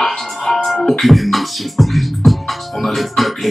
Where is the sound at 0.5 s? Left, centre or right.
Centre.